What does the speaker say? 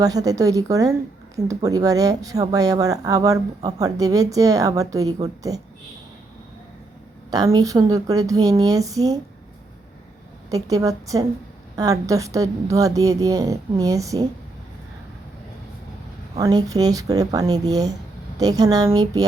বাসাতে তৈরি করেন, কিন্তু পরিবারে সবাই আবার আবার অফার দেবে যে আবার তৈরি করতে। তা আমি সুন্দর করে ধুয়ে নিয়েছি, দেখতে পাচ্ছেন 8-10টা ধোয়া দিয়ে দিয়ে নিয়েছি অনেক ফ্রেশ করে পানি দিয়ে। তো এখানে আমি